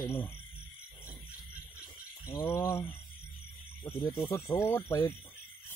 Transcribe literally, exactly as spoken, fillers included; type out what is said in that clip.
โอ้ ว่าสิได้ตัวสดๆไป